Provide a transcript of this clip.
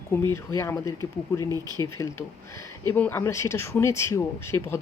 কুমির হয়ে আমাদেরকে পুকুরে নিয়ে খেয়ে ফেলতো। এবং আমরা সেটা শুনেছিও। সে।